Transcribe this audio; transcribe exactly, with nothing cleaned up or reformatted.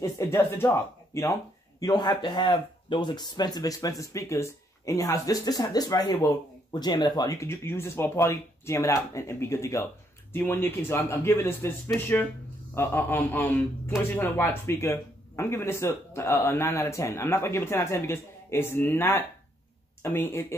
It, it does the job, you know? You don't have to have those expensive, expensive speakers in your house. This, this, this right here will, will jam it apart. You can, you can use this for a party, jam it out, and, and be good to go. D one King. So I'm, I'm giving this, this Fisher uh, uh, um, um, twenty-six hundred watt speaker. I'm giving this a, a, a nine out of ten. I'm not gonna give it ten out of ten because it's not, I mean, it, it